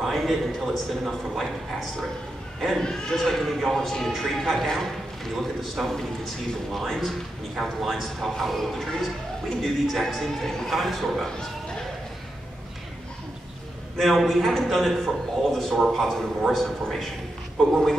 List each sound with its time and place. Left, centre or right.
0.0 s a sound: centre
1.0 s a man's voice: centre
2.6 s a man's voice: centre
11.2 s speech: centre
13.9 s a man's voice: centre